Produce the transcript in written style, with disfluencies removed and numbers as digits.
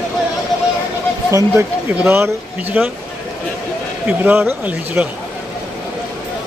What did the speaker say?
Fundak Ibrar Hijra, Ibrar Al Hijra.